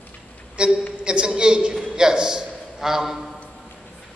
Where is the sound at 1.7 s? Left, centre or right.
Centre.